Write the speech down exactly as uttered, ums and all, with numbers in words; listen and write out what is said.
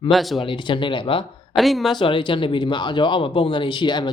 Mask ဆိုတာလေးတစ်ချက်နှိပ်လိုက်ပါ။အဲ့ဒီ mask ဆိုတာလေးတစ်ချက်နှိပ်ပြီးဒီမှာကျွန်တော်အောက်မှာပုံစံလေးရှိတယ်အဲ့မှာ။